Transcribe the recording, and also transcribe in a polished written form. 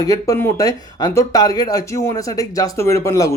Target पण मोठा आहे आणि तो टार्गेट अचीव्ह होण्यासाठी एक जास्त वेळ पण लागू.